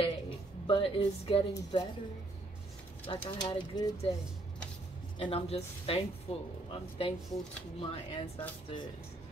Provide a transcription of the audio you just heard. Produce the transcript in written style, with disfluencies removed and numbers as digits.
But it's getting better. Like, I had a good day. And I'm just thankful. I'm thankful to my ancestors.